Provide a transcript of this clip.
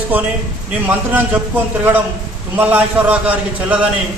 చేసుకొని నీ మంత్రిని అని చెప్పుకొని తిరగడం తుమ్మల నాగేశ్వరరావు గారికి చెల్లదని.